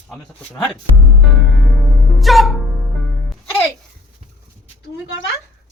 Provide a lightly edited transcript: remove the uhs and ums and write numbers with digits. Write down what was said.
আমি সব করতে পারবো। এই তুমি করবা?